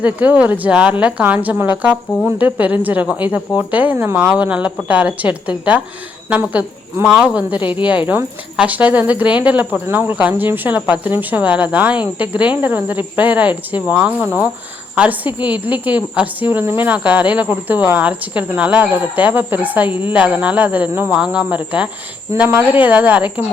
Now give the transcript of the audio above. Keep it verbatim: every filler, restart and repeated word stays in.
இதுக்கு ஒரு ஜாரில் காஞ்ச மிளகா, பூண்டு, பெருஞ்சீரகம் இதை போட்டு இந்த மாவை நல்லா போட்டு அரைச்சி எடுத்துக்கிட்டால் நமக்கு மாவு வந்து ரெடி ஆகிடும். ஆக்சுவலாக இது வந்து கிரைண்டரில் போட்டோன்னா உங்களுக்கு அஞ்சு நிமிஷம் இல்லை பத்து நிமிஷம் வேலை தான். என்கிட்ட கிரைண்டர் வந்து ரிப்பேர் ஆகிடுச்சி, வாங்கணும். அரிசிக்கு இட்லிக்கு அரிசி உளுந்துமே நான் கடையில் கொடுத்து அரைச்சிக்கிறதுனால அதோட தேவை பெருசாக இல்லை. அதனால் அதை இன்னும் வாங்காமல் இருக்கேன். இந்த மாதிரி ஏதாவது அரைக்கும்.